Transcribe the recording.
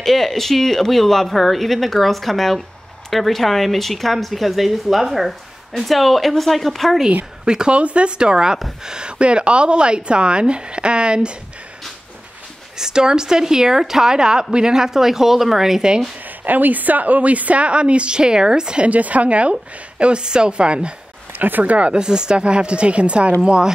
We love her. Even the girls come out every time she comes because they just love her. And so it was like a party. We closed this door up. We had all the lights on, and Storm stood here tied up. We didn't have to like hold him or anything. And we sat on these chairs and just hung out. It was so fun. I forgot this is stuff I have to take inside and wash.